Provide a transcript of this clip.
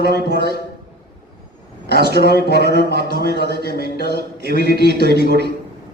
পড়াই, অ্যাস্ট্রোনমি পড়ানোর মাধ্যমে তাদের যে মেন্টাল এবিলিটি তৈরি করি।